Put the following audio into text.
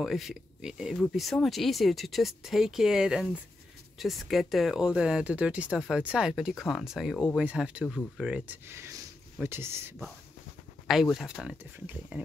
It would be so much easier to just take it and just get all the dirty stuff outside, but you can't, so you always have to hoover it, which is, well, I would have done it differently anyway.